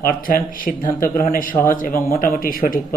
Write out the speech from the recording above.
অর্থায়ন সিদ্ধান্ত গ্রহণের সহজ এবং মোটামুটি সঠিক।